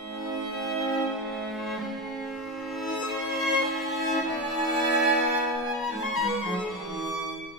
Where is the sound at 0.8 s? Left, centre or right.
Centre.